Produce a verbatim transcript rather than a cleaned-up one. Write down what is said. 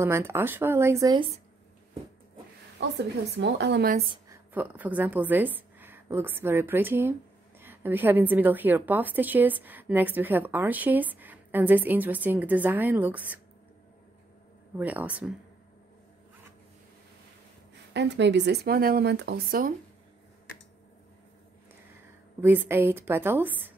Element Ashwa like this. Also we have small elements, for, for example this looks very pretty. And we have in the middle here puff stitches, next we have arches, and this interesting design looks really awesome. And maybe this one element also with eight petals.